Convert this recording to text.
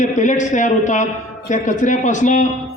Pellets तयार होतात, त्या कचऱ्यापासनं.